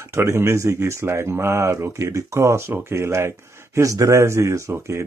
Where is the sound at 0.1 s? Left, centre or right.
Right.